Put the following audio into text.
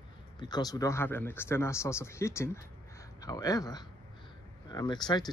because we don't have an external source of heating. However, I'm excited.